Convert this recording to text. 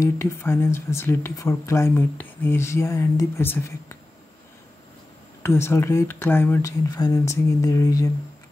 Finance Facility for Climate in Asia and the Pacific to accelerate climate change financing in the region.